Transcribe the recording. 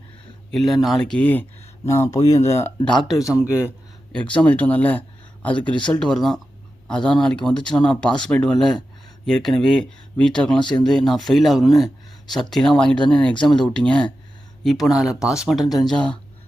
இல்லை, நாளைக்கு நான் போய் அந்த டாக்டர் எக்ஸாமுக்கு எக்ஸாம் எழுதிட்டு வந்தேன்ல, அதுக்கு ரிசல்ட் வருதான். அதான் நாளைக்கு வந்துச்சுன்னா நான் பாஸ் பண்ணிவிடுவேன்ல. ஏற்கனவே வீட்டில் இருக்கவங்களாம் சேர்ந்து நான் ஃபெயில் ஆகணும்னு சக்திலாம் வாங்கிட்டு தானே என்னை எக்ஸாம் எழுத விட்டீங்க. இப்போ நான் அதில் பாஸ் பண்ணிட்டேன்னு தெரிஞ்சால்.